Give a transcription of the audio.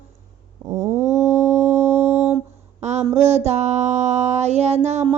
ഓം അമൃതായ നമഃ.